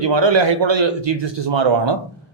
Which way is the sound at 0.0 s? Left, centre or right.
Right.